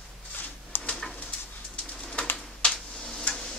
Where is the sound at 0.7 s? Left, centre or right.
Left.